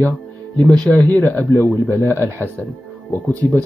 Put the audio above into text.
لمشاهير أبلوا البلاء الحسن، وكتبت.